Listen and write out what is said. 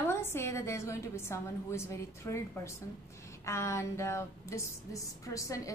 I want to say that there's going to be someone who is very thrilled person, and this person